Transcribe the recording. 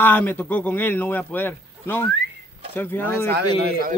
Ah, me tocó con él, no voy a poder. No, se han fijado de que